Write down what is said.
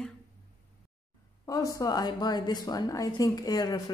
Also, I buy this one, I think air.